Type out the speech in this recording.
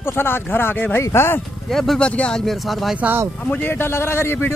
कुशल आज घर आ गए भाई, है ये भी बच गया आज मेरे साथ भाई साहब। अब मुझे ये डर लग रहा है अगर ये वीडियो।